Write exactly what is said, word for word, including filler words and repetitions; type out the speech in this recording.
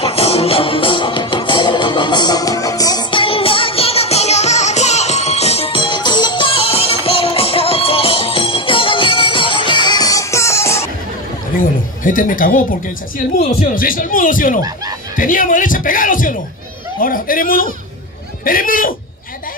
¿Está bien o no? Este me cagó porque se hacía el mudo, ¿sí o no? ¿Se hizo el mudo, sí o no? Teníamos derecho a pegarlo, ¿sí o no? Ahora, ¿eres mudo? ¿Eres mudo?